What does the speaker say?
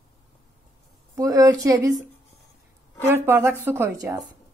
Bu ölçüye biz 4 bardak su koyacağız.